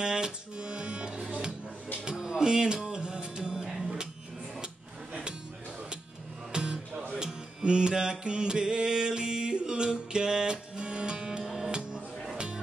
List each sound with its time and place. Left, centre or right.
0.0 s music: centre
3.8 s a sound: centre
6.5 s music: centre